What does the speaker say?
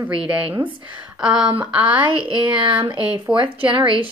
Readings. I am a fourth generation.